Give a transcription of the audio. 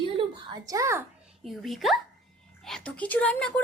আলু ভাজা। ইউভিকা এত কিছু রান্না করে।